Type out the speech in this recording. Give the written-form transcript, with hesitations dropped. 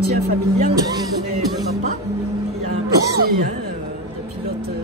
Familial, je connais le papa, qui a un passé de pilote.